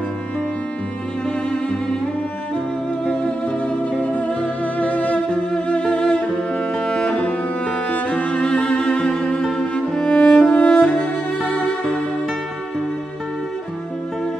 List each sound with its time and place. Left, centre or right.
3.1 s music: left
4.0 s music: left
5.3 s cello: left
7.9 s music: left